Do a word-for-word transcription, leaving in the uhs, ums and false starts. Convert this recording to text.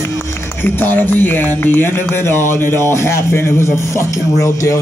He thought of the end, the end of it all, and it all happened. It was a fucking real deal.